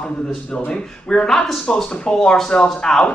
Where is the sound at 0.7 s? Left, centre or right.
Left.